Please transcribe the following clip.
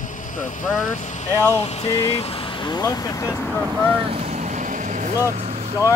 Traverse LT. Look at this Traverse. Looks sharp.